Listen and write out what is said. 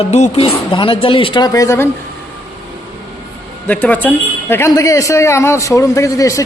2 piece ধানের জালি extra পেয়ে যাবেন, দেখতে পাচ্ছেন। এখান থেকে এসে আমার শোরুম থেকে যদি এসে।